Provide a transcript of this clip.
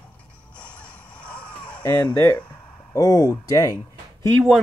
And there. Oh, dang. He won.